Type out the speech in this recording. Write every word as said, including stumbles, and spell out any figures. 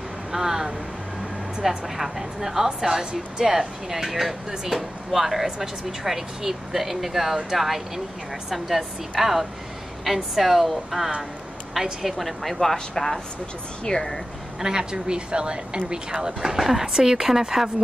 Um, so that's what happens. And then also, as you dip, you know, you're losing water. As much as we try to keep the indigo dye in here, some does seep out. And so um, I take one of my wash baths, which is here, and I have to refill it and recalibrate it. Uh, so you kind of have